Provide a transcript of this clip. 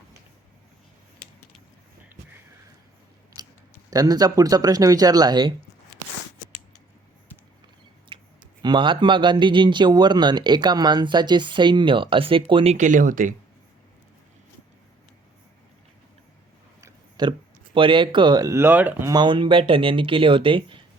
त्यानंतरचा पुढचा प्रश्न विचारला आहे, महात्मा गांधीजींचे वर्णन एका माणसाचे सैन्य असे कोणी केले होते? तर पर्याय क लॉर्ड माउंटबॅटन यांनी केले होते.